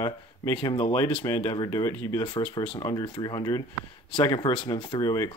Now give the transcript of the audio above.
Make him the lightest man to ever do it. He'd be the first person under 300. Second person in the 308